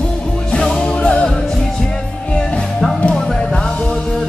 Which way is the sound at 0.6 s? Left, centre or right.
Centre.